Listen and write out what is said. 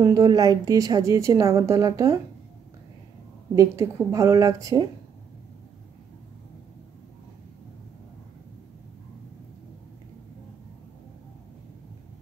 সুন্দর লাইট দিয়ে সাজিয়েছে নাগরদোলাটা, দেখতে খুব ভালো লাগছে।